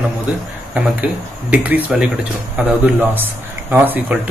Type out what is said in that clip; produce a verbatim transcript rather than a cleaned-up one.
பண்ணும்போது நமக்கு degrees value கிடைச்சிரும். அதாவது loss loss equal to.